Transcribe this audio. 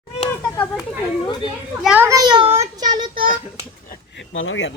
इथं कबड्डी खेळू. या बघा, यो चालू तो. मला घेतला.